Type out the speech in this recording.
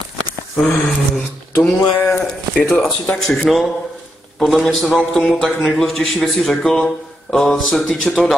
Tomuhle je to asi tak všechno. Podle mě jsem vám k tomu tak nejdůležitější věci řekl. Co se týče toho.